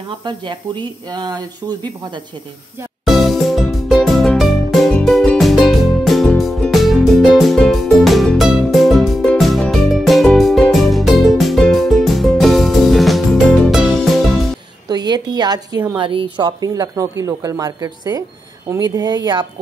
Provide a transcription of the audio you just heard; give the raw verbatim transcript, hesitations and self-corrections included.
यहाँ पर जयपुरी शूज़ भी बहुत अच्छे थे। तो ये थी आज की हमारी शॉपिंग लखनऊ की लोकल मार्केट से। उम्मीद है ये आपको।